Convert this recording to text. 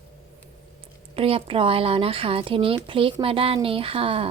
เรียบร้อยแล้วนะคะ ทีนี้พลิกมาด้านนี้ค่ะ